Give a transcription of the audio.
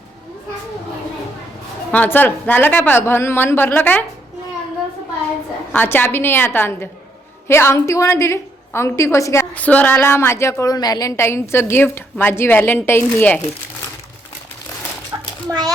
हां, चल, झालं काय? मन भरलं काय? हा, चाबी नाही आता अंदर. हे अंगठी कोणा दिली? अंगठी कशी काय? स्वराला माझ्याकडून व्हॅलेंटाईनचं गिफ्ट. माझी व्हॅलेंटाईन ही आहे.